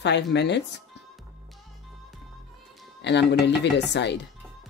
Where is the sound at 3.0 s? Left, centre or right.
Left.